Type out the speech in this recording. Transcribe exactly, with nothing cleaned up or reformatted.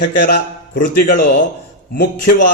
ಲೇಖಕರ ಕೃತಿಗಳು ಮುಖ್ಯವಾದ.